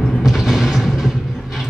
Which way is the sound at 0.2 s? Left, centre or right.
Centre.